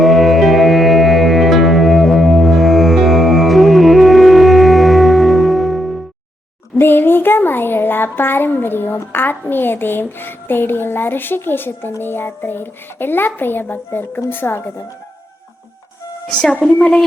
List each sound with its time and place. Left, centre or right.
0.0 s music: centre
6.7 s a sound: left
9.1 s a child's voice: left
16.4 s a woman's voice: centre